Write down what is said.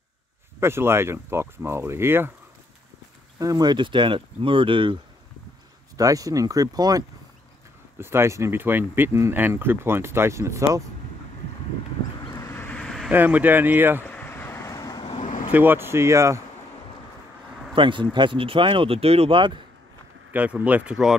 Special Agent Fox Moldy here, and we're just down at Moorooduc Station in Crib Point, the station in between Bittern and Crib Point Station itself. And we're down here to watch the Frankston passenger train, or the Doodlebug, go from left to right.